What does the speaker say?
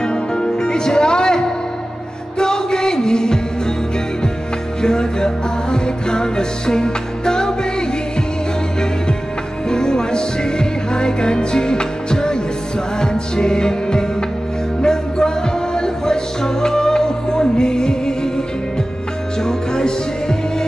一起来，都给你，热的爱，烫的心，当背影，不惋惜还感激，这也算情谊，能关怀守护你，就开心。